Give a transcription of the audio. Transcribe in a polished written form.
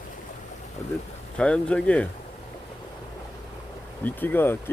아주 자연석이 이끼가.